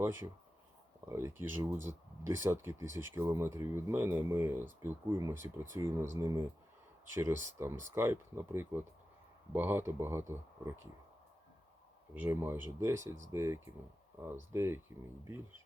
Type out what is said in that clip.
Бачив, які живуть за десятки тисяч кілометрів від мене. Ми спілкуємося і працюємо з ними через там Skype, наприклад, багато-багато років. Вже майже 10 з деякими, а з деякими і більше.